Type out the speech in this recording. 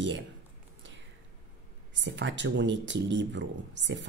Se face un echilibru, se